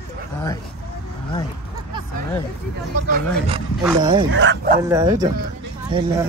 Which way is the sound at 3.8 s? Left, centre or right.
Centre.